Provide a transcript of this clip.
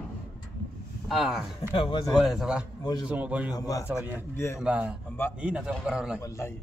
Ah, ouais, ça va. Bonjour. Bonjour, ça va bien. Bien. Nba. Nba. N'i natɔ baarayɔrɔ la. Wallahi.